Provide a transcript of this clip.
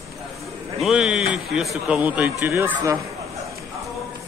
Ну и если кому-то интересно,